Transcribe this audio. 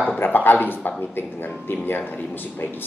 Beberapa kali sempat meeting dengan timnya dari Music by Design.